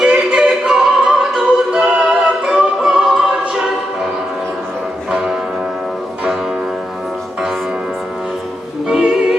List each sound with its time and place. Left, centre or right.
0.0 s music: centre
5.1 s church bell: centre
8.9 s music: centre